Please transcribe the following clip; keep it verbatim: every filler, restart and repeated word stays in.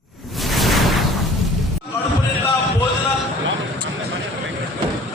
కడుపు నిండా భోజన.